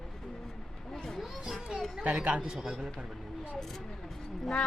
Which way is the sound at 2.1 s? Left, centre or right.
Right.